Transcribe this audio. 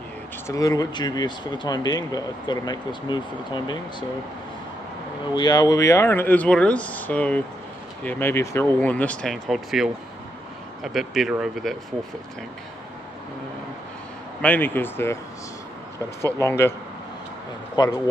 Yeah, just a little bit dubious for the time being, but I've got to make this move for the time being. So we are where we are, and it is what it is. So yeah, maybe if they're all in this tank, I'd feel a bit better over that 4-foot tank. Mainly because it's about a foot longer and quite a bit